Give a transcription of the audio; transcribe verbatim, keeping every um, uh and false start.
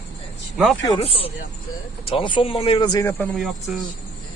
Ne yapıyoruz? Sol yaptık. Sağ sol manevra Zeynep Hanım'ı yaptı.